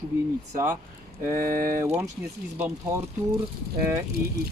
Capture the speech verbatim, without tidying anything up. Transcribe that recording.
Szubienica, e, łącznie z Izbą Tortur e, i, i.